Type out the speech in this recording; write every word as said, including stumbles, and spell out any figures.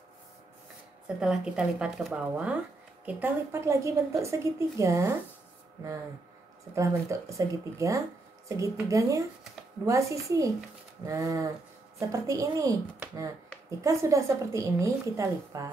Setelah kita lipat ke bawah, kita lipat lagi bentuk segitiga. Nah, setelah bentuk segitiga, segitiganya dua sisi. Nah, seperti ini. Nah, jika sudah seperti ini, kita lipat.